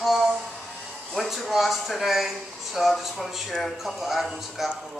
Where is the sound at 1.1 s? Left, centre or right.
Centre.